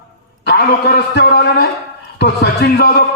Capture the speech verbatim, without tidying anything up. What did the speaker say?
का लोक रस्त्यावर आले नाही? तो सचिन जाधव.